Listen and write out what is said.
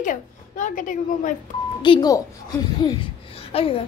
Go. Not gonna go my fucking goal. Okay, go.